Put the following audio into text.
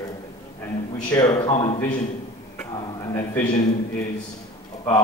And we share a common vision, and that vision is about